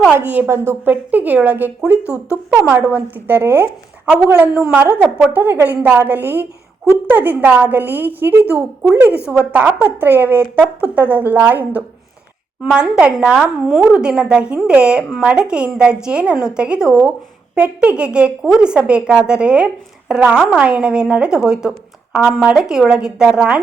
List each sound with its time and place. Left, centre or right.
0.1 s a woman's voice: right
2.7 s a woman's voice: right; by 23.6 s centre